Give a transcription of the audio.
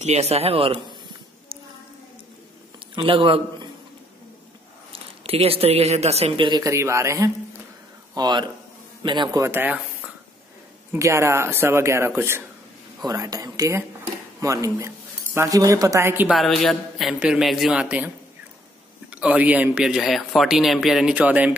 इसलिए ऐसा है। और लगभग ठीक है इस तरीके से 10 एम्पियर के करीब आ रहे हैं। और मैंने आपको बताया 11 11:15 कुछ हो रहा है टाइम, ठीक है, मॉर्निंग में। बाकी मुझे पता है कि 12 बजे के बाद एम्पियर मैक्सिमम आते हैं और ये एम्पियर जो है 14 एम्पियर यानी 14 एम्पियर।